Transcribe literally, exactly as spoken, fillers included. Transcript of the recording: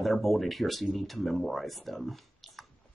They're bolded here, so you need to memorize them.